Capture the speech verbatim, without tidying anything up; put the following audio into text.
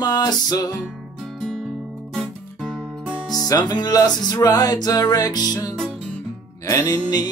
My soul. Something lost its right direction, and it needs.